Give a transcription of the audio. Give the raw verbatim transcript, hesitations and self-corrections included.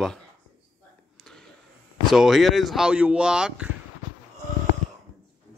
So here is how you walk.